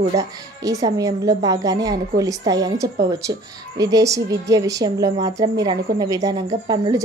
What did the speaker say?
కూడా ఈ సమయంలో బాగానే అనుకూలిస్తాయి అని చెప్పవచ్చు. విదేశీ విద్య విషయంలో మాత్రం మీరు అనుకున్న విధానంగా పనులు.